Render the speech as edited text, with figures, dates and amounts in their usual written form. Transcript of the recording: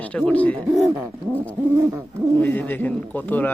চেষ্টা করছি। এই যে দেখেন কত।